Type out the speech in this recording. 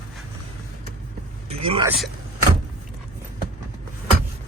Підіймайся.